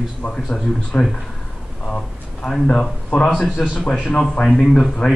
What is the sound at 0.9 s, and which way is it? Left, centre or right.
Speech, left.